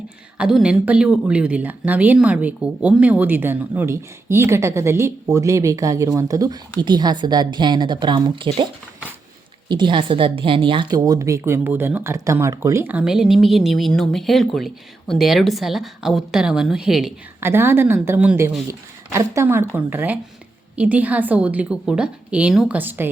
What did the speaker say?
ಅದು ನೆನಪಲ್ಲಿ ಉಳಿಯುವುದಿಲ್ಲ. ನಾವೇನು ಮಾಡಬೇಕು? ಒಮ್ಮೆ ಓದಿದ್ದನ್ನು ನೋಡಿ, ಈ ಘಟಕದಲ್ಲಿ ಓದಲೇಬೇಕಾಗಿರುವಂಥದ್ದು ಇತಿಹಾಸದ ಅಧ್ಯಯನದ ಪ್ರಾಮುಖ್ಯತೆ, ಇತಿಹಾಸದ ಅಧ್ಯಯನ ಯಾಕೆ ಓದಬೇಕು ಎಂಬುದನ್ನು ಅರ್ಥ ಮಾಡ್ಕೊಳ್ಳಿ. ಆಮೇಲೆ ನಿಮಗೆ ನೀವು ಇನ್ನೊಮ್ಮೆ ಹೇಳ್ಕೊಳ್ಳಿ, ಒಂದೆರಡು ಸಲ ಆ ಉತ್ತರವನ್ನು ಹೇಳಿ. ಅದಾದ ನಂತರ ಮುಂದೆ ಹೋಗಿ ಅರ್ಥ ಮಾಡಿಕೊಂಡ್ರೆ ಇತಿಹಾಸ ಓದಲಿಕ್ಕೂ ಕೂಡ ಏನೂ ಕಷ್ಟ.